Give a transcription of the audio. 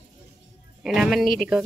And I'm gonna need to go.